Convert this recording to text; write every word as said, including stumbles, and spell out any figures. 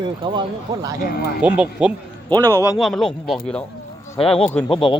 เขาว่าคนหลายแห่งว่า ผมบอกผมผมเลยบอกว่าง่วงมันลงผมบอกอยู่แล้วพยายามง่วงขึ้นผมบอกว่า